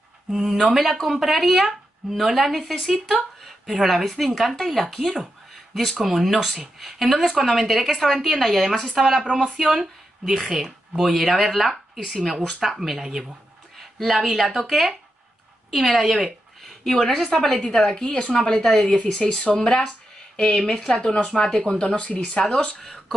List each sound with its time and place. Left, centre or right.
0.3 s speech: centre
3.6 s speech: centre
5.5 s a sound: centre
6.0 s speech: centre
11.9 s a woman's voice: centre
20.9 s speech: left
22.8 s speech: centre